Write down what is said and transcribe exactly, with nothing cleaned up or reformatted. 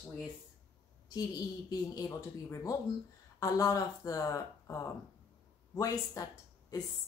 With T V E being able to be remolten, a lot of the um, waste that is